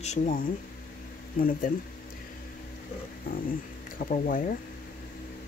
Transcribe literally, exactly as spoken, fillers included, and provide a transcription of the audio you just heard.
Long, one of them, um, copper wire.